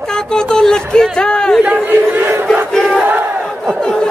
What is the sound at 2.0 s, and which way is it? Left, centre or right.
Crowd, right.